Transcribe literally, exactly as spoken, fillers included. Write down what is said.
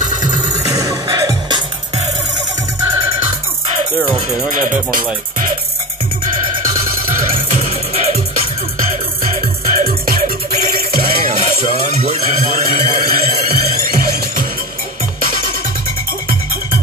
There, okay, I got a bit more light. Damn, son, where'd you, where'd you, where'd you?